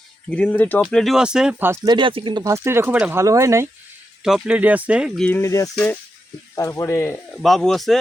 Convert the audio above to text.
Green lady top লেডিও আছে, first lady আছে, কিন্তু ফার্স্ট লেডি খুব একটা ভালো হয় নাই। টপ লেডি আছে, গ্রিন লেডি আছে, তারপরে বাবু আছে।